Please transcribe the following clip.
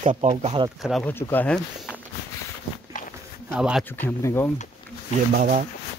का पाँव का हालत ख़राब हो चुका है। अब आ चुके हैं अपने गाँव। ये बाबा।